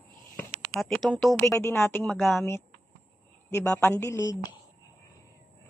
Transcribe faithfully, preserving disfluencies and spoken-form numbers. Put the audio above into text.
At itong tubig pwede nating magamit. 'Di ba? Pandilig.